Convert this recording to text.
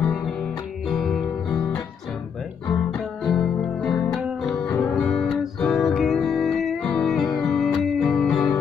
Sampai ku tak bernafas lagi.